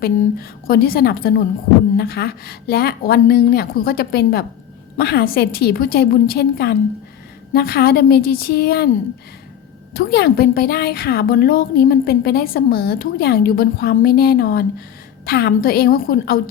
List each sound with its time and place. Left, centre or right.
0.0 s a woman's voice: left
9.9 s a woman's voice: left